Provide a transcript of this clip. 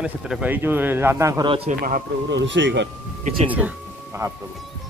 ସେଥିରେ ଏଇ ଯୋଉ ରାନ୍ଧା ଘର ଅଛି, ମହାପ୍ରଭୁର ରୋଷେଇ ଘର, କିଚେନ ରୁମ୍ ମହାପ୍ରଭୁ।